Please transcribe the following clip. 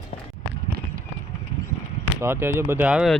તો અત્યારે જો બધા આવે.